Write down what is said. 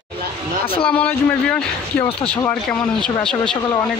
আসসালামু আলাইকুম এভরিওয়ান, কী অবস্থা সবার, কেমন আছেন সবাই? আশা করি সকলে অনেক।